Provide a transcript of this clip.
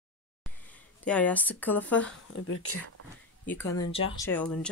Diğer yastık kılıfı öbürkü yıkanınca şey olunca.